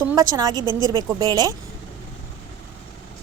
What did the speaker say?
ತುಂಬ ಚೆನ್ನಾಗಿ ಬೆಂದಿರಬೇಕು ಬೇಳೆ.